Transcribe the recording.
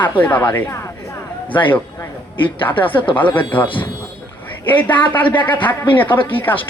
তুই বাবা রে, যাই হোক, ইট হাতে আছে তো ভালো করে ধর। এই দাঁত আর বেঁকা থাকবি না, তবে কি কাজ।